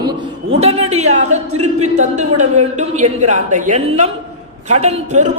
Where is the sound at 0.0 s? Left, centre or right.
Centre.